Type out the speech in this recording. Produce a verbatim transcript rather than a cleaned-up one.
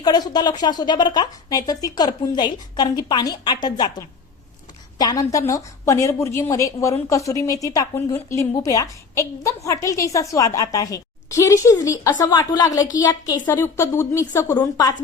कडे सुद्धा लक्ष असू द्या बरं का, नाहीतर ती करपून जाईल, कारण की पाणी आटत जातो. त्यानंतर न पनीर बुर्जीमध्ये वरून कसुरी मेथी टाकून घेऊन लिंबू पिळा. एकदम हॉटेल जैसा स्वाद आता है. खीर शिजली असं वाटू लागलं की यात केसरयुक्त दूध मिक्स करून पाच.